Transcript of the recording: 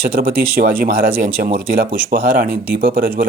छत्रपती शिवाजी महाराज यांच्या मूर्तीला पुष्पहार आणि दीपप्रज्वलन.